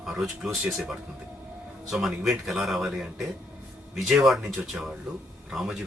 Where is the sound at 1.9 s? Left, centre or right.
Centre.